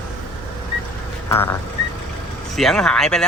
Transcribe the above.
เสียงหายไปแล้ว